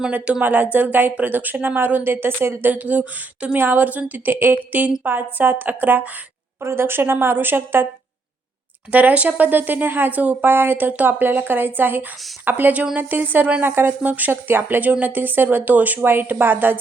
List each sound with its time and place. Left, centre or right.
0.1 s speech: right
0.4 s speech: right
2.7 s speech: right
3.5 s speech: right
6.6 s a woman's voice: right
8.9 s a woman's voice: right